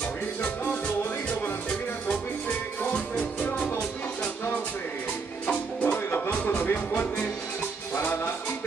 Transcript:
Ese aplauso bonito para Argemira Convite Concepción 2014. Bueno, y el aplauso también fuerte para la.